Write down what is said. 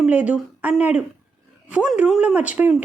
లేదు అన్నాడు. ఫోన్ రూమ్లో మర్చిపోయి.